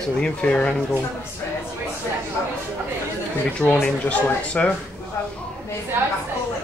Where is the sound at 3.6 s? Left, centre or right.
Left.